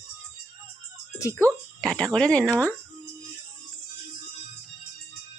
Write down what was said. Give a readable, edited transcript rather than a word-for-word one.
চিকু, tata করে দে না মা।